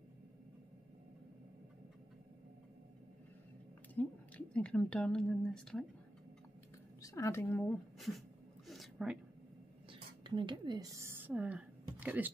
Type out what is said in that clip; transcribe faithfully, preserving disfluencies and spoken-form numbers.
I keep thinking I'm done, and then there's like just adding more. Right, gonna get this uh, get this.